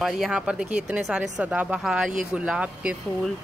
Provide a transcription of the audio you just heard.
और यहाँ पर देखिए इतने सारे सदाबहार, ये गुलाब के फूल।